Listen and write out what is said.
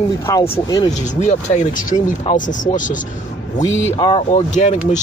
Powerful energies. We obtain extremely powerful forces. We are organic machines.